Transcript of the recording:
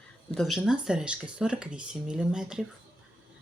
Довжина сережки 48 мм.